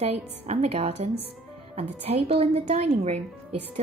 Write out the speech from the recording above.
Estates and the gardens, and the table in the dining room is still